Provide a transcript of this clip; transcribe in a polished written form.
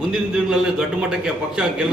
ಮುಂದಿನ ದಿನಗಳಲ್ಲಿ ದೊಡ್ಡ ಮಟ್ಟಕ್ಕೆ ಪಕ್ಷ ಗೆಲ್ಲುವ.